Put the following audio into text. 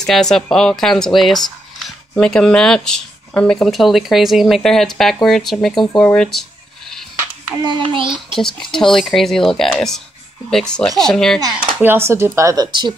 Guys up all kinds of ways. Make them match or make them totally crazy. Make their heads backwards or make them forwards. And then I make just totally crazy little guys. Big selection here. We also did buy the two.